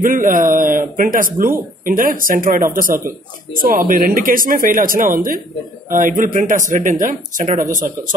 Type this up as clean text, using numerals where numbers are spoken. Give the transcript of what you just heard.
Will print as blue in the centroid of the circle. So அப்படி ரெண்டு கேஸுமே fail ஆச்சுன்னா வந்து it will print as red in the centroid of the circle. So.